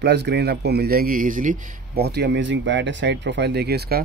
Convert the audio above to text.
Plus grain आपको मिल जाएंगी easily. बहुत ही अमेजिंग बैट है। साइड प्रोफाइल देखिए इसका।